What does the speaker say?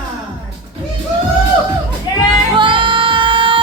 Wow!